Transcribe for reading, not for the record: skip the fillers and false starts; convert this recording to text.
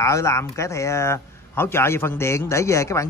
Làm cái thì hỗ trợ về phần điện để về các bạn.